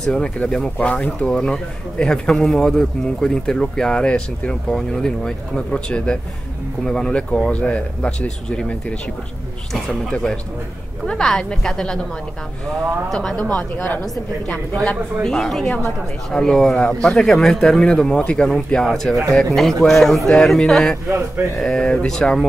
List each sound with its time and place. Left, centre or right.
0.0 s speech: centre
13.1 s a man's voice: centre
13.6 s speech: left
15.2 s a man's voice: centre
21.1 s speech: right
21.5 s speech: centre